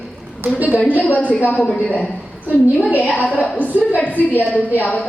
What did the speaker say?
ದುಡ್ಡು ಗಂಟ್ಲಿಗೆ ಬಂದು ಸಿಕ್ಕಾಕೊಂಡ್ಬಿಟ್ಟಿದೆ. ಸೊ ನಿಮಗೆ ಆ ಥರ ಉಸಿರು ಕಟ್ಸಿದ್ಯಾ ದುಡ್ಡು ಯಾವತ್ತಾದ್ರೂ?